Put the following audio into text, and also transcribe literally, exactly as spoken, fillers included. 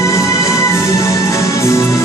(no speech)